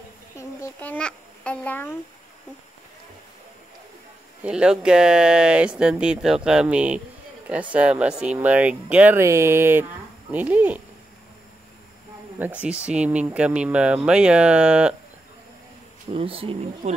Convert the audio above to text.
Hindi ko na alam. Hello guys! Nandito kami kasama si Margaret. Nili. Magsiswimming kami mamaya. Yung swimming pool.